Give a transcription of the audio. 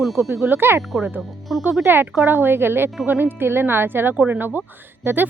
ফুলকপিগুলোকে add করে দেবো। ফুলকপিটা অ্যাড করা হয়ে গেলে একটুখানি তেলে নাড়াচাড়া করে নেবো, যাতে